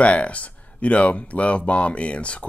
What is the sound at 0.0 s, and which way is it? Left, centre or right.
Speech, left.